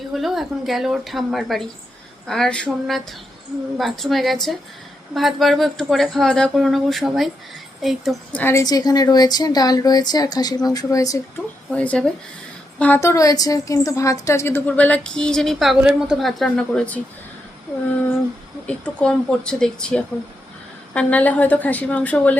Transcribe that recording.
হলো, এখন গেল ওর ঠাম্মার বাড়ি। আর সোমনাথ বাথরুমে গেছে। ভাত বাড়বো একটু পরে, খাওয়া দাওয়া করে নেবো সবাই। এই তো। আর এই যে এখানে রয়েছে ডাল রয়েছে আর খাসির মাংস রয়েছে, একটু হয়ে যাবে। ভাতও রয়েছে, কিন্তু ভাতটা আজকে দুপুরবেলা কি জানি পাগলের মতো ভাত রান্না করেছি, একটু কম পড়ছে দেখছি এখন। আর নাহলে হয়তো খাসির মাংস বলে।